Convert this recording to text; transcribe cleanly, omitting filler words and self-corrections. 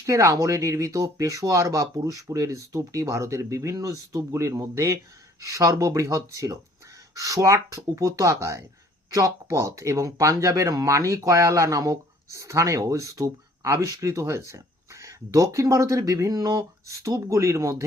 আমলে নির্মিত পেশোয়ার বা পুরুষপুরের স্তূপটি ভারতের বিভিন্ন স্তূপগুলির মধ্যে সর্ববৃহৎ ছিল। সোয়াট উপত্যকায় চকপথ এবং পাঞ্জাবের মানিকয়ালা নামক স্থানেও স্তূপ আবিষ্কৃত হয়েছে। দক্ষিণ ভারতের বিভিন্ন স্তূপগুলির মধ্যে।